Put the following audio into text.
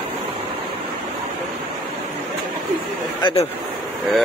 Aduh.